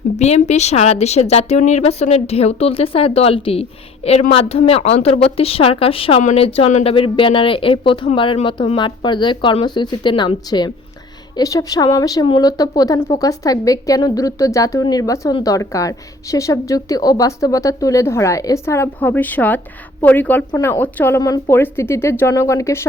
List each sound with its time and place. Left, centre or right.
0.2 s a woman's voice: left